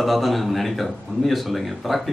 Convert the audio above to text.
தான் நம்ம நினைக்கிறோம். உண்மையை சொல்லுங்க, ப்ராக்டிக்கல்.